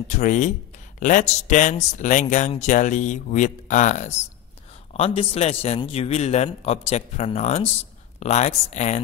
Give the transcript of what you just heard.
3. Let's dance Lenggang Jali with us. On this lesson, you will learn object pronouns, likes and